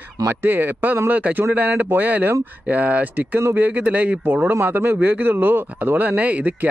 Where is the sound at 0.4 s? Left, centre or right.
Right.